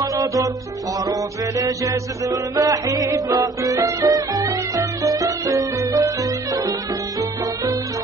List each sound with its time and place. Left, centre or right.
0.0 s music: right
1.6 s music: right